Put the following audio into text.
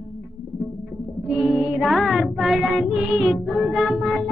சீரார் பழனி துங்கமல.